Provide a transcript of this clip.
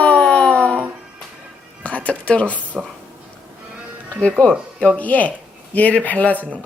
가득 들었어. 그리고 여기에 얘를 발라주는 거야.